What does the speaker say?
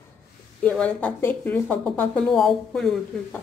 E agora tá sequinho, só tô passando álcool por último, tá?